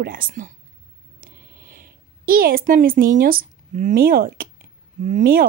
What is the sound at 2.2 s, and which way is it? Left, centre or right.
Speech, right.